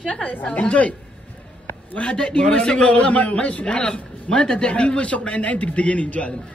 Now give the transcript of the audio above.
Enjoy. War haddaa dhiibi weyso, wallah, ma isu maanta haddaa dhiibi weyso ku dhahay in degdegeen. Enjoy adina.